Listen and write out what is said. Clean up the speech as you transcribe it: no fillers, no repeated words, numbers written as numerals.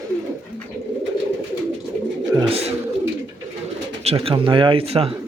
Teraz czekam na jajca.